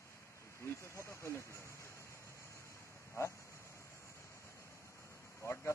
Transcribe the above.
200 শতক হইলে কিভাবে? হ্যাঁ, বট গাছ।